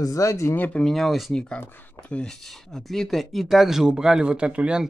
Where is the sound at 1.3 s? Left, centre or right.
Centre.